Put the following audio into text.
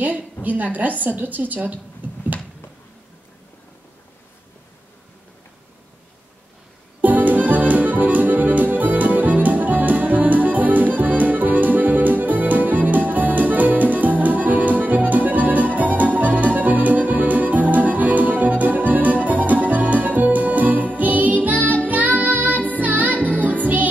Виноград в саду цветет.